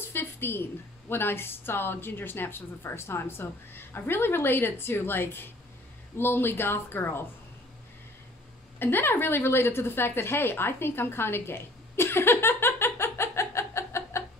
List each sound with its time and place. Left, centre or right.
0.0 s a woman's voice: left
8.7 s a woman's voice: left